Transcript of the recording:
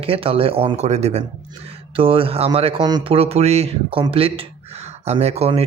তাহলে অন করে দিবেন। তো আমার এখন পুরোপুরি কমপ্লিট। আমি এখন।